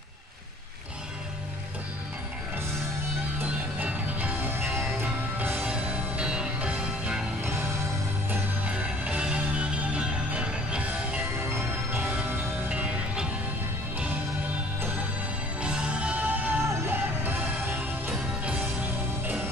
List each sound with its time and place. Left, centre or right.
3.3 s music: right
4.6 s music: centre
5.0 s music: right
5.6 s music: centre
8.6 s music: centre
11.3 s music: right
12.6 s music: centre
15.6 s music: centre
16.6 s music: right
16.9 s music: right